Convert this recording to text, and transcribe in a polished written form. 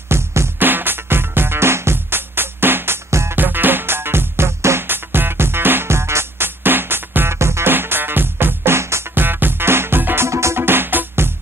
(no speech)